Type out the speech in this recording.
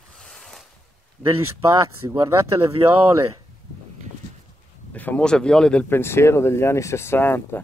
Degli spazi, guardate le viole, le famose viole del pensiero degli anni 60.